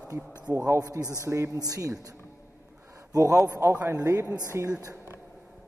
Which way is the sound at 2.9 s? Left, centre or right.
Right.